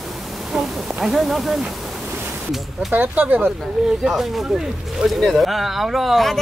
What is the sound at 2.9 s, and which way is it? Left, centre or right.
Speech, right.